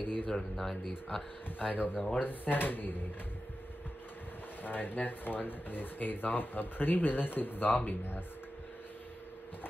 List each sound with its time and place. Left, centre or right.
0.0 s speech: left
0.3 s speech: centre
1.6 s speech: left
4.6 s speech: left